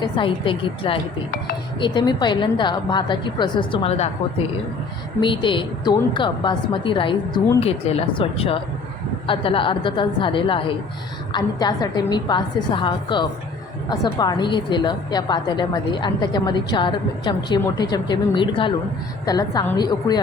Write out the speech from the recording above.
साहित्य घेतलं आहे ते. इथे मी पहिल्यांदा भाताची प्रोसेस तुम्हाला दाखवते. मी इथे 2 कप बासमती राईस धुवून घेतलेला स्वच्छ, त्याला अर्धा तास झालेला आहे आणि त्यासाठी मी 5 ते 6 कप असं पाणी घेतलेलं या पातेल्यामध्ये आणि त्याच्यामध्ये 4 चमचे, मोठे चमचे मी मीठ घालून त्याला चांगली उकळी.